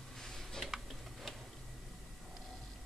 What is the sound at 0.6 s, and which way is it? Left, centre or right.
Tick-tock, centre.